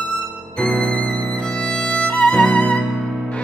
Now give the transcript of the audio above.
(no speech)